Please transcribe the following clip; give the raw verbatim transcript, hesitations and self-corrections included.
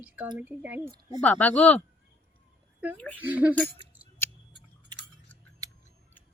কমেন্টে জানি। ও বাবা গো।